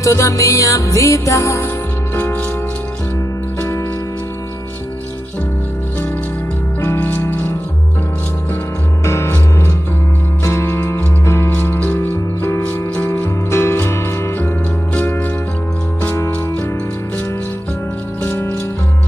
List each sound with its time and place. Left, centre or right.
0.0 s music: left
7.2 s music: left
9.0 s music: left
11.5 s music: left